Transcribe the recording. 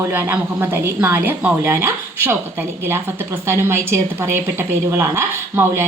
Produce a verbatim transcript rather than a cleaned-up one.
മൗലാന മുഹമ്മദ് അലി, നാല് മൗലാന ഷൗക്കത്ത് അലി. ഖിലാഫത്ത് പ്രസ്ഥാനവുമായി ചേർത്ത് പറയപ്പെട്ട പേരുകളാണ് മൗലാന.